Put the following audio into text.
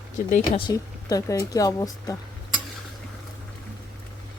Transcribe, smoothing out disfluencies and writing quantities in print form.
যে দেখে আসি তরকারির কি অবস্থা।